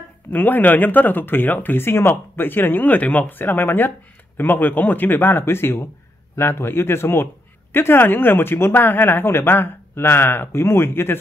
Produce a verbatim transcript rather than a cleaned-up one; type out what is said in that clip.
Ngũ hành lời Nhâm Tuất là thuộc thủy đó, thủy sinh như mộc, vậy chi là những người tuổi mộc sẽ là may mắn nhất. Tuổi mộc thì có một chín bảy ba là Quý Sửu, là tuổi ưu tiên số một. Tiếp theo là những người một chín bốn ba hay là hai không không ba là Quý Mùi, ưu tiên.